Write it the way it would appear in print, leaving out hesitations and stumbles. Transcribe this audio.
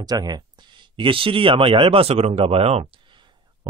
짱짱해. 이게 실이 아마 얇아서 그런가 봐요.